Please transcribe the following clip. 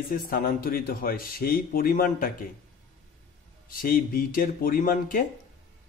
স্থানান্তরিত হয়, সেই পরিমাণটাকে, সেই বিটের পরিমাণকে।